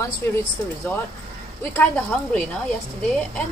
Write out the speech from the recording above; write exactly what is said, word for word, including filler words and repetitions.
Once we reached the resort, we kind of hungry, no, yesterday, and.